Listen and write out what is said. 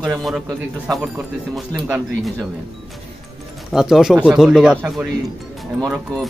করে মরক্কোকে একটু সাপোর্ট করতেছি মুসলিম কান্ট্রি হিসাবে। আচ্ছা, অসংখ্য ধন্যবাদ। আশা করি মরক্কো।